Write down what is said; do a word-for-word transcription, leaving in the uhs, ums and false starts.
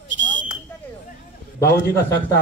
बाबूजी का सख्त।